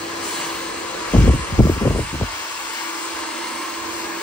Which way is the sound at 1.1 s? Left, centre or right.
Centre.